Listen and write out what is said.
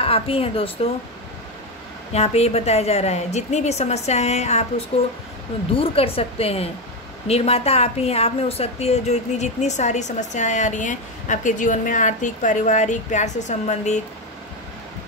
आप ही हैं दोस्तों। यहाँ पे ये बताया जा रहा है जितनी भी समस्याएं हैं आप उसको दूर कर सकते हैं। निर्माता आप ही हैं, आप में हो सकती है जो इतनी जितनी सारी समस्याएं आ रही हैं आपके जीवन में, आर्थिक, पारिवारिक, प्यार से संबंधित।